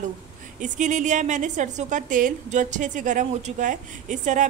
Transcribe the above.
इसके लिए लिया है मैंने सरसों का तेल जो अच्छे से गर्म हो चुका है। इस तरह।